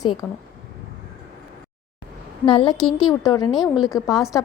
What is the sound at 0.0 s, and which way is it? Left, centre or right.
Speech, centre.